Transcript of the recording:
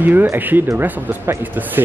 Actually, the rest of the spec is the same.